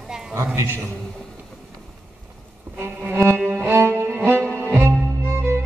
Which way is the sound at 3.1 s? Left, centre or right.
Right.